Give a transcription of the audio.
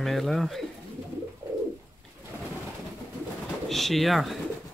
Mela. Și ea.